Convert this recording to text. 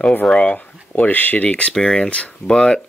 Overall, what a shitty experience, but